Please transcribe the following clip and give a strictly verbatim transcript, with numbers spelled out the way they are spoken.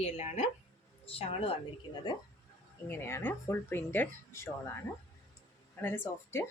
ാണ് ഷാള് വന്നിരിക്കുന്നത്. ഇങ്ങനെയാണ്. ഫുൾ പ്രിൻറ്റഡ് ഷോളാണ്. വളരെ സോഫ്റ്റ്.